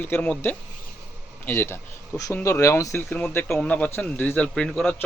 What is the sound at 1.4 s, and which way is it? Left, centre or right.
Speech, left.